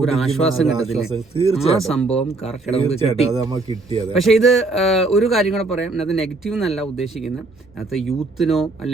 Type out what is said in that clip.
ഒരു ആശ്വാസം കിട്ടത്തില്ലേ? ആ സംഭവം കറക്റ്റ് നമുക്ക് കിട്ടി. അത് നമുക്ക് കിട്ടിയത്. പക്ഷേ ഇത് ഒരു കാര്യം കൂടെ പറയാം, അത് നെഗറ്റീവ് എന്നല്ല ഉദ്ദേശിക്കുന്നത്. അത് യൂത്തിനോ.